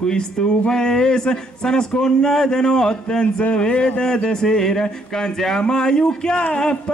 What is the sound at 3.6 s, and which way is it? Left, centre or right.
Speech, left.